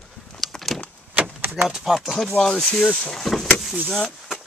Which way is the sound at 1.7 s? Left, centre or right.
Centre.